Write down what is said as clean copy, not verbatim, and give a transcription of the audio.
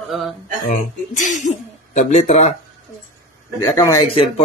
Oh. Tablet ra. Di ka mga cellphone.